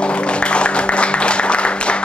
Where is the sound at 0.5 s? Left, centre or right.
Left.